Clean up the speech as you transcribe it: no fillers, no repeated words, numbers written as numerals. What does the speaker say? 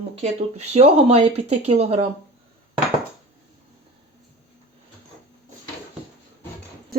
Муки тут всього має піти кілограм.